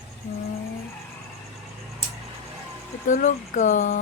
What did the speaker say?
Tutulog ka.